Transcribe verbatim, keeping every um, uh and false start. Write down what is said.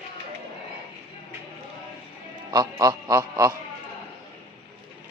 Ah ah ah ah.